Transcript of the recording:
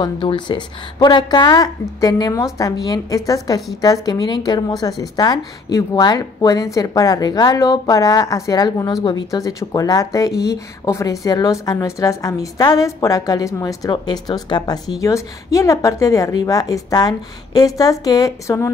Dulces. Por acá tenemos también estas cajitas que miren qué hermosas están. Igual pueden ser para regalo, para hacer algunos huevitos de chocolate y ofrecerlos a nuestras amistades. Por acá les muestro estos capacillos y en la parte de arriba están estas que son